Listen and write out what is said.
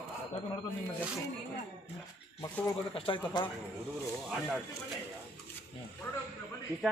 ಯಾಕೆ ನೋಡ್ತಾ ನಿಮ್ಮ ಜಾಸ್ತಿ ಮಕ್ಕಳುಗಳು ಬಂದ್ರೆ ಕಷ್ಟ ಆಯ್ತಪ್ಪ. ಹುಡುಗರು ಆಟ ಆಡ್ತಿರ್ತಾರಲ್ಲ.